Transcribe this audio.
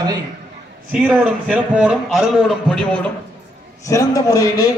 சீரோடும் சிறப்போடும் அருளோடும் பொடிவோடும் சிறந்த முறையிலே.